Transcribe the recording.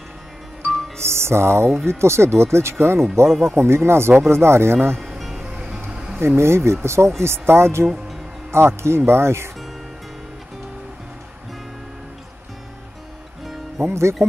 Salve, torcedor atleticano, bora vá comigo nas obras da Arena MRV. Pessoal, estádio aqui embaixo. Vamos ver como